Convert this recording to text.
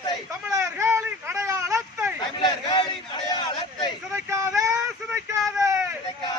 தமிழர்களின் அடையாளத்தை, தமிழர்களின் அடையாளத்தை சிதைக்காதே, சிதைக்காதே.